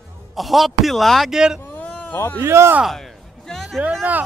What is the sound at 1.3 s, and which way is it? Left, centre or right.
Speech, centre.